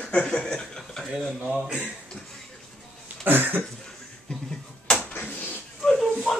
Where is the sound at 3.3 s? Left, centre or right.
Right.